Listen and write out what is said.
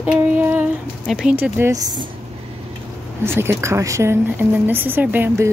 Area. I painted this as like a caution, and then this is our bamboo.